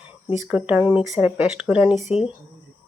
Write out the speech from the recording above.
বিস্কুটটা আমি মিক্সারে পেস্ট করে নিছি।